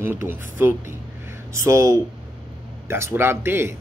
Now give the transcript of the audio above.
I'm gonna do them filthy. So that's what I did.